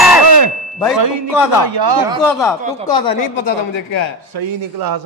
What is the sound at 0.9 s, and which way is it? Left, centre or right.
Speech, right.